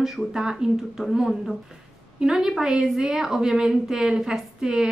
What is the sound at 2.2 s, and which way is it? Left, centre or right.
A woman's voice, centre.